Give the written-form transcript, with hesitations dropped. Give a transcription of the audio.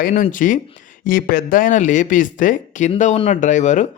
పైనుంచి ఈ పెద్ద ఆయన లేపిస్తే కింద ఉన్న డ్రైవరు.